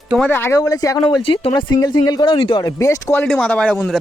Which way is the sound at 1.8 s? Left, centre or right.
Left.